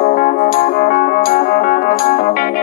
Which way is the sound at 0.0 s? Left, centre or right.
Left.